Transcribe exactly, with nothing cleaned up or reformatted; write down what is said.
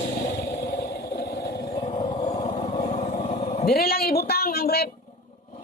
Dire lang ibutang ang rep.